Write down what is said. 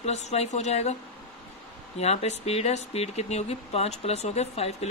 Plus 5 हो जाएगा। यहाँ पे स्पीड है, स्पीड कितनी होगी, 5 प्लस हो गए 5।